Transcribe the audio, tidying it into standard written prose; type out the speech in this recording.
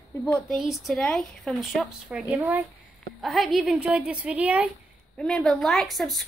We bought these today from the shops for a giveaway. I hope you've enjoyed this video. Remember, like, subscribe.